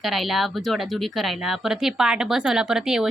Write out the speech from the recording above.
करायला, जोडाजोडी करायला. परत हे पाट बसवला, परत.